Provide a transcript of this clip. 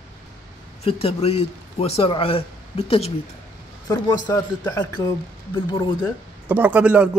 في التبريد وسرعة بالتجميد. ثرموستات للتحكم بالبرودة. طبعا قبل لا نقول.